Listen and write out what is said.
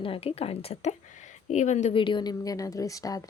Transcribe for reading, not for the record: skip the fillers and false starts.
ಚೆನ್ನಾಗಿ ಕಾಣಿಸುತ್ತೆ. ಈ ಒಂದು ವಿಡಿಯೋ ನಿಮಗೇನಾದರೂ ಇಷ್ಟ ಆದರೆ.